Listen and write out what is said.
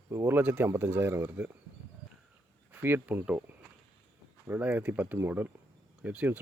இது 1,55,000 வருது. Fiat Punto, 2010 model, FC.